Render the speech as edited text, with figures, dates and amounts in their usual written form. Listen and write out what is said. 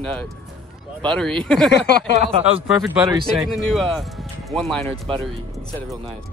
Buttery. That was perfect buttery sink. Taking the new one-liner, it's buttery. You said it real nice.